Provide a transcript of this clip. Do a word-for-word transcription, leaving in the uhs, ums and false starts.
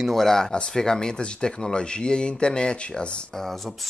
Ignorar as ferramentas de tecnologia e a internet, as, as opções.